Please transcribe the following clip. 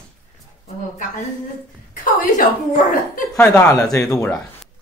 我赶靠一个小锅了。太大了，这个肚子。